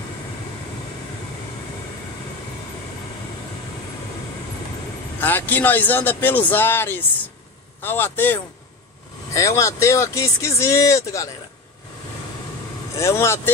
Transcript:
Aqui nós anda pelos ares. Olha o aterro. É um aterro aqui esquisito, galera. É um aterro.